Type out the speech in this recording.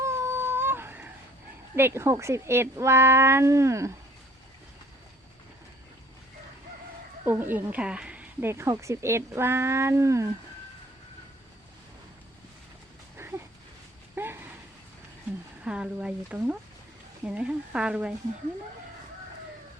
เด็ก61วัน อุงอิงค่ะ เด็ก61วัน พารวยอยู่ตรงนู้น เห็นไหมคะพารวยนี่